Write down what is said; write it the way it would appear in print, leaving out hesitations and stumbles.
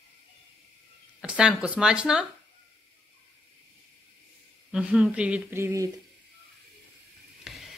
Арсенко, смачно? Привіт, привіт.